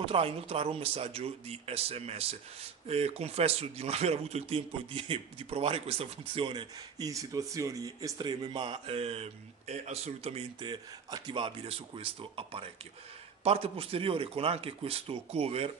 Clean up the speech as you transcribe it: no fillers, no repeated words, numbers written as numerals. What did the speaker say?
Potrà inoltrare un messaggio di SMS. Confesso di non aver avuto il tempo di provare questa funzione in situazioni estreme, ma è assolutamente attivabile su questo apparecchio. Parte posteriore con anche questo cover.